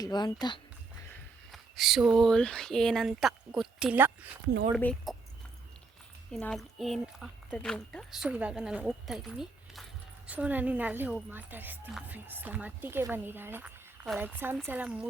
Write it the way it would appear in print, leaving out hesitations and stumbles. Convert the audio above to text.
ಇಲ್ವಾ ಅಂತ. ಸೊ ಏನಂತ ಗೊತ್ತಿಲ್ಲ, ನೋಡಬೇಕು ಏನು ಆಗ್ತದೆ ಅಂತ. ಸೊ ಇವಾಗ ನಾನು ಹೋಗ್ತಾಯಿದ್ದೀನಿ. ಸೊ ನಾನು ಇನ್ನು ಅಲ್ಲೇ ಹೋಗಿ ಮಾತಾಡಿಸ್ತೀನಿ ಫ್ರೆಂಡ್ಸ್. ನಮ್ಮ ಅತ್ತಿಗೆ ಬಂದಿದ್ದಾಳೆ, ಅವಳ ಎಕ್ಸಾಮ್ಸ್ ಎಲ್ಲ.